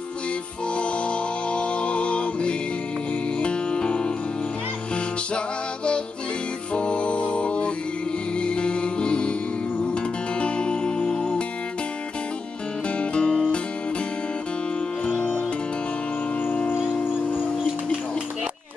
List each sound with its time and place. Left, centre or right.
0.7 s music: left
6.7 s music: left
10.4 s music: left
13.0 s music: left